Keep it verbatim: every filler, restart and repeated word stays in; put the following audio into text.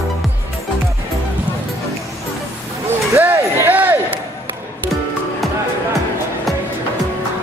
Play! Play!